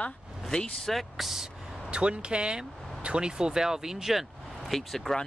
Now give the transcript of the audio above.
V6, twin cam, 24 valve engine. Heaps of grunt.